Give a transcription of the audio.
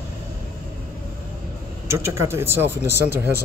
Yogyakarta itself in the center has